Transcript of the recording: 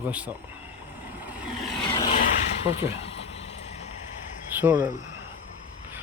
వస్తాం. ఓకే, చూడండి.